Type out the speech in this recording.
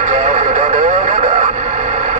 Да.